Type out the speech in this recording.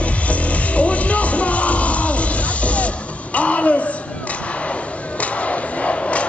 Und nochmal! Alles!